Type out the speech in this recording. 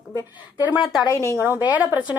திருமண தடை நீங்கணும், வேலை பிரச்சனை.